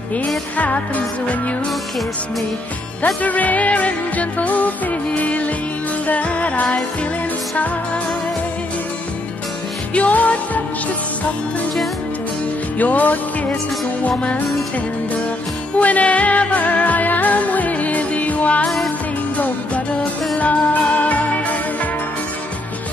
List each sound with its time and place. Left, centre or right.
0.6 s music: left
3.2 s music: left
9.9 s music: left
12.7 s music: left
15.8 s music: left